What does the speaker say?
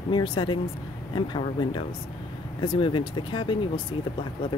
mirror settings, and power windows. As we move into the cabin, you will see the black leather